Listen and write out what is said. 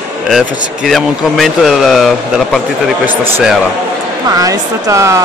Chiediamo un commento della partita di questa sera. Ma è stata